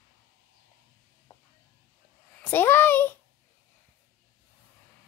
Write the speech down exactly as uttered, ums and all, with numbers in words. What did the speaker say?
Say hi.